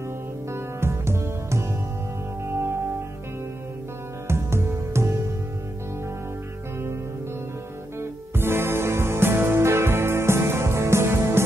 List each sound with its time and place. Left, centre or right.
0.5 s music: right
4.3 s music: right
8.0 s music: right